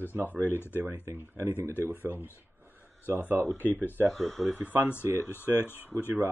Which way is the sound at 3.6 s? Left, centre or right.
Left.